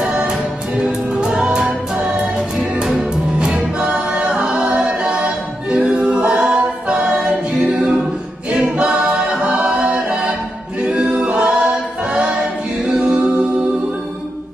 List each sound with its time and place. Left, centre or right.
0.0 s music: centre
3.3 s music: right
8.5 s a capella: right
10.9 s choir: right